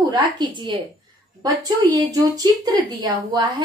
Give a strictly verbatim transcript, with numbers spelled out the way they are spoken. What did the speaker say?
पूरा कीजिए। बच्चों, ये जो चित्र दिया हुआ है।